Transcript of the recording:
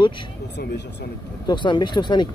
3 95 92. 95 92.